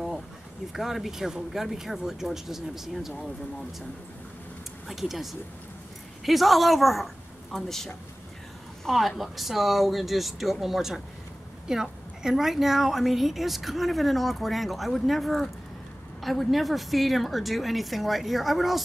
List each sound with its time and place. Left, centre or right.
0.7 s speech: centre
4.8 s a woman's voice: centre